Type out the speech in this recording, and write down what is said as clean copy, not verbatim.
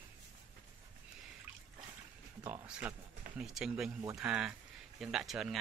ដកស្លឹកនេះចេញវិញព្រោះថាយើងដាក់ច្រើន។